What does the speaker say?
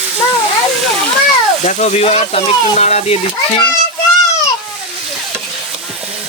দেখো ভিউয়ার্স, আমি একটু নাড়া দিয়ে দিচ্ছি।